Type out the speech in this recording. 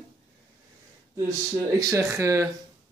Dus ik zeg.